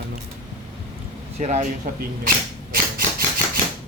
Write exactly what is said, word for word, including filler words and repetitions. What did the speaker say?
Ano, sira yung sa pinion. So,